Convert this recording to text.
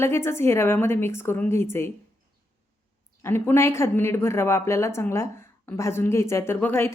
लगेचच हे रव्यामध्ये मिक्स करून घ्यायचं आहे आणि पुन्हा एखाद मिनिटभर रवा आपल्याला चांगला भाजून घ्यायचा आहे. तर बघा, इथे.